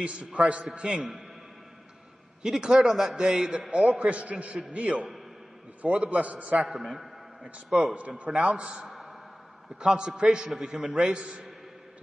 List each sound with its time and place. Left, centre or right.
0.0 s a man's voice: right
2.4 s a man's voice: centre; by 6.7 s right
7.8 s a man's voice: right
8.8 s a sound: centre
9.8 s a man's voice: centre